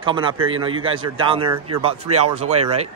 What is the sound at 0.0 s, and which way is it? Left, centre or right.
A man's voice, centre.